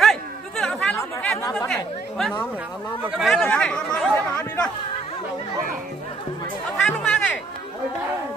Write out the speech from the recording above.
Từ từ, au than lông khen, từ từ kẻ. Au than lông ꞌmá kẻ.